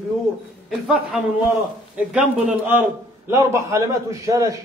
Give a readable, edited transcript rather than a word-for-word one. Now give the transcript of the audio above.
Pure، الفتحة من ورا، الجنب للأرض، الأربع حلمات والشلش.